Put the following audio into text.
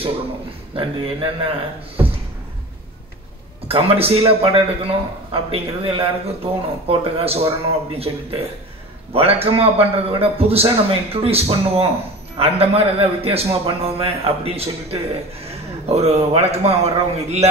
சொல்லணும் நன்றி. என்னென்னா, கமர்ஷியலாக படம் எடுக்கணும் அப்படிங்கிறது எல்லாருக்கும் தோணும், போட்ட காசு வரணும் அப்படின்னு சொல்லிட்டு. வழக்கமாக பண்ணுறதை விட புதுசாக நம்ம இன்ட்ரடியூஸ் பண்ணுவோம், அந்த மாதிரி ஏதாவது வித்தியாசமாக பண்ணுவோமே அப்படின்னு சொல்லிட்டு ஒரு வழக்கமாக வர்றவங்க.